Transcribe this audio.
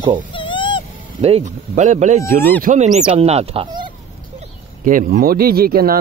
को भाई बड़े बड़े जुलूसों में निकलना था कि मोदी जी के नाम।